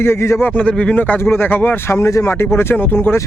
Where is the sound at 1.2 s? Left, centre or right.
Left.